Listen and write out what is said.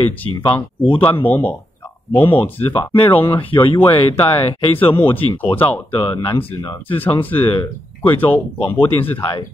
警方无端某某某某执法。内容有一位戴黑色墨镜、口罩的男子呢，自称是贵州广播电视台。